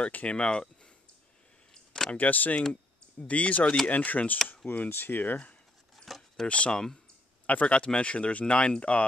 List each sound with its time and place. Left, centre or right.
0.0 s speech: left
2.0 s speech: left
4.6 s speech: left
6.0 s a sound: centre
6.4 s speech: left